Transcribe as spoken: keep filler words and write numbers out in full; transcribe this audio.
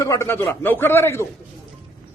वाटत नाही तुला? नोकरदार आहे की तू?